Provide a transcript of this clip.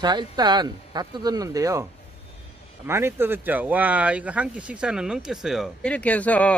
자, 일단 다 뜯었는데요. 많이 뜯었죠? 와, 이거 한 끼 식사는 넘겠어요. 이렇게 해서.